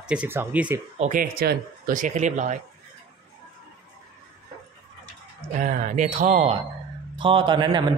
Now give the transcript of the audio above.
72 20โอเคเชิญตัวเช็คให้เรียบร้อย เนี่ยท่อตอนนั้นน่ะมัน